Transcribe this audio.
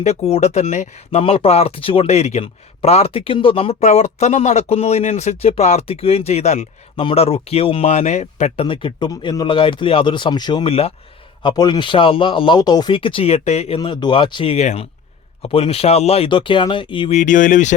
കൂടെ തന്നെ നമ്മൾ പ്രാർത്ഥിച്ചു കൊണ്ടേയിരിക്കണം. പ്രാർത്ഥിക്കുന്നതോ നമ്മൾ പ്രവർത്തനം നടക്കുന്നതിനനുസരിച്ച് പ്രാർത്ഥിക്കുകയും ചെയ്താൽ നമ്മുടെ റുക്കിയ ഉമ്മാനെ പെട്ടെന്ന് കിട്ടും എന്നുള്ള കാര്യത്തിൽ യാതൊരു സംശയവുമില്ല. അപ്പോൾ ഇൻഷാ അല്ലാ അള്ളാഹു തൗഫീക്ക് ചെയ്യട്ടെ എന്ന് ദുആ ചെയ്യുകയാണ്. അപ്പോൾ ഇൻഷാ അല്ലാ ഇതൊക്കെയാണ് ഈ വീഡിയോയിലെ വിശേഷം.